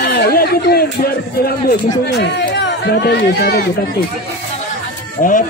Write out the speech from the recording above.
Ya gituin biar terganggu musuhnya. Strategi, taktik. Oke.